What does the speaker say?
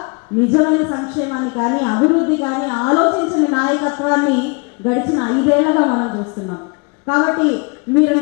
నిజమైన సంక్షేమాన్ని కానీ అభివృద్ధి కానీ ఆలోచించని నాయకత్వాన్ని గడిచిన 5 ఏళ్లుగా మనం చూస్తున్నాం. కాబట్టి మీరు.